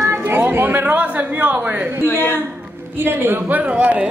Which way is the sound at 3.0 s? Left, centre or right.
Right.